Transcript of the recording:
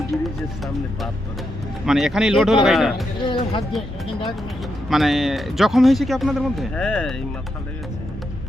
ব্রিজের সামনে পার করে। মানে এখানেই লোড হলো গাড়িটা? মানে জখম হয়েছে কি আপনাদের মধ্যে? হ্যাঁ, এই মাথা লেগেছে।